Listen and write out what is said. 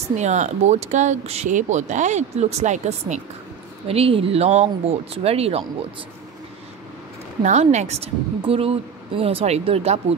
Boat का shape होता है, it looks like a snake. Very long boats, very long boats. Now next, Durga.